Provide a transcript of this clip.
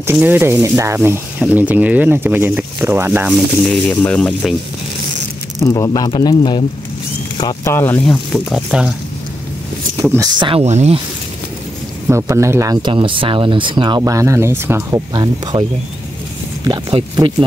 ជំងឺទេនេះដើមនេះអត់មានជំងឺណាចាំយើងទៅព្រោះដើមមានជំងឺវាមើលមិនវិញបងបានប៉ុណ្ណឹងមើលកតលអានេះពួកកតលពួចម្សៅអានេះមើលប៉ុណ្ណេះឡើងចង់ម្សៅអានឹងស្ងោបានណានេះស្ងោហូបបានផុយដាក់ផុយព្រុច។